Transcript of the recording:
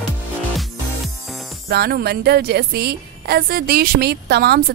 रानू मंडल जैसे ऐसे देश में तमाम।